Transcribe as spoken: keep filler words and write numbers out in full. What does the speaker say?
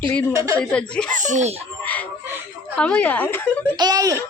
Clean ಮಾಡ್ತೈತೆ ಅಜ್ಜಿ. ಅಮ್ಮಯ್ಯ.